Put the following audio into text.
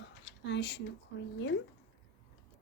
Ben şunu koyayım.